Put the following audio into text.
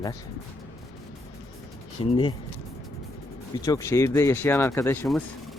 Şimdi birçok şehirde yaşayan arkadaşımız.